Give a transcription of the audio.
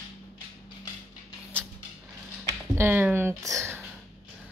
And